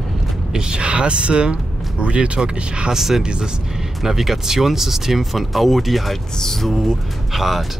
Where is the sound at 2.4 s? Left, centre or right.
Centre.